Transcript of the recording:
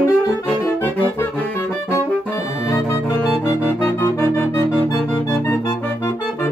(no speech)